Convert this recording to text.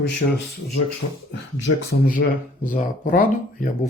Ще раз Джексон Ж за пораду. Я був.